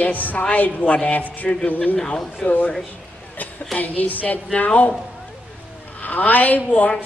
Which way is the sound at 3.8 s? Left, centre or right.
Left.